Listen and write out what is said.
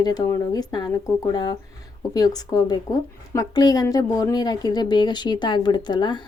ತೊಗೊಂಡೋಗಿ ಸ್ನಾನಕ್ಕೂ ಕೂಡ ಉಪಯೋಗಿಸ್ಕೋಬೇಕು. ಮಕ್ಕಳಿಗಂದರೆ ಬೋರ್ ನೀರು ಹಾಕಿದರೆ ಬೇಗ ಶೀತ ಆಗಿಬಿಡುತ್ತಲ್ಲ.